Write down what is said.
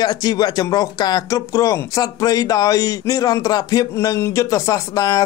ជីវៈចម្រុះ ការគ្រប់គ្រងសត្វព្រៃដោយនិរន្តរភាព និងយុទ្ធសាស្ត្រស្ដារ។